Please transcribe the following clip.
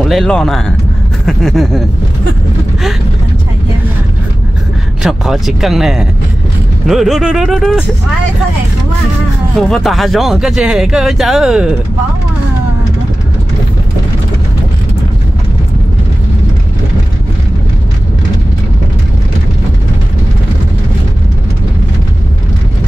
Lên lo nè. Trong khó chỉ căng nè. Đu. Một ta giống cái gì cái cháu.